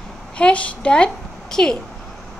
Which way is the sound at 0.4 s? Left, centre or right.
Centre.